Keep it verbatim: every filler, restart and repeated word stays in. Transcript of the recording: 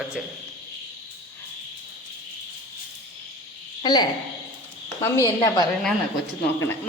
കൊച്ച് അല്ലേ? മമ്മി എന്നാ പറയണെന്നാ കൊച്ചു നോക്കണേ.